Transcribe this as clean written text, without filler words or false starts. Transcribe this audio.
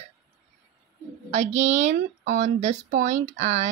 Again on this point I